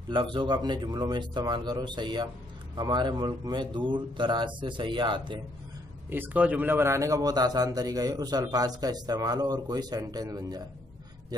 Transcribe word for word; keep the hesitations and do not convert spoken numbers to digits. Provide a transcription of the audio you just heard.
लफ्ज़ों का अपने जुमलों में इस्तेमाल करो। सय्याह, हमारे मुल्क में दूर दराज से सय्याह आते हैं। इसको जुमला बनाने का बहुत आसान तरीका है, उस अल्फाज का इस्तेमाल हो और कोई सेंटेंस बन जाए।